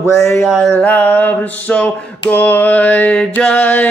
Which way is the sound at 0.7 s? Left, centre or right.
Left.